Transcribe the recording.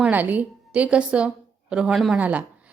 म्हणाली, ते कसं? रोहन म्हणाला.